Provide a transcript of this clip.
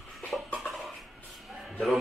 चलो।